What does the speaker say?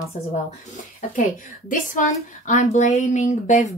Else as well. Okay, this one I'm blaming Bev.